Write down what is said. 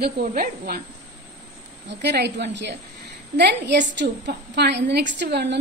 The code word 1. Okay, write 1 here. Then S2, the next one.